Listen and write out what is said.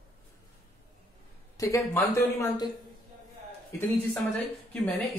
ठीक है, मानते हो नहीं मानते? इतनी चीज समझ आई कि मैंने।